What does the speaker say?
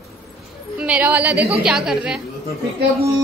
मेरा वाला देखो क्या कर रहे हैं।